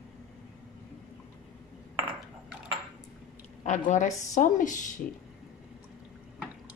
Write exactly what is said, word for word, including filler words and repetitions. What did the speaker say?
Agora é só mexer.